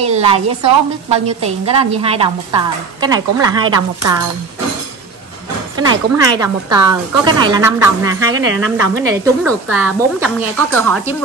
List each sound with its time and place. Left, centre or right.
0.0 s a woman's voice: centre
5.9 s a woman's voice: centre
8.5 s a woman's voice: right
9.1 s a woman's voice: centre